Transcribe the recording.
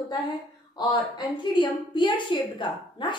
होता है और एंथ्रीडियम पियर शेप्ड का ना।